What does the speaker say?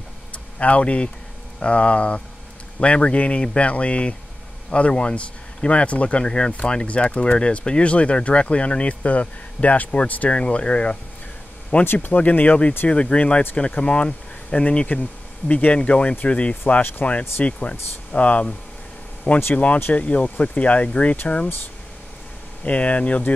Audi, Lamborghini, Bentley, other ones, you might have to look under here and find exactly where it is, but usually they're directly underneath the dashboard steering wheel area. Once you plug in the OBD2, the green light's going to come on, and then you can begin going through the flash client sequence. Once you launch it, you'll click the I agree terms, and you'll do